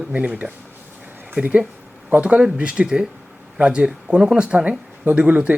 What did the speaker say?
Millimetre. এদিকে গতকালের বৃষ্টিতে রাজ্যের কোনো কোনো স্থানে নদীগুলোতে